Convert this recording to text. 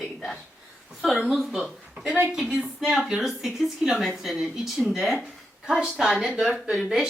Gider? Sorumuz bu. Demek ki biz ne yapıyoruz? 8 kilometrenin içinde kaç tane 4 bölü 5